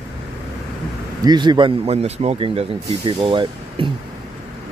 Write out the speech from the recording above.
Usually when the smoking doesn't keep people away.